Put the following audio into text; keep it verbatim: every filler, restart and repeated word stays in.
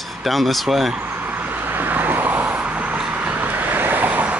Down this way.